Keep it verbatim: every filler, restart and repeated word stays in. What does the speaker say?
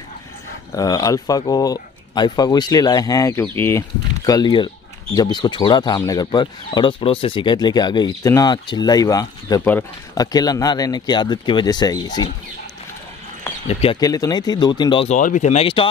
Alpha को IIFA को इसलिए लाए हैं क्योंकि कल ये जब इसको छोड़ा था हमने घर पर, अड़ोस पड़ोस से शिकायत लेके आ गई, इतना चिल्लाई वहाँ घर पर, अकेला ना रहने की आदत की वजह से आई इसी। जबकि अकेले तो नहीं थी, दो तीन डॉग्स और भी थे। Maggi stop.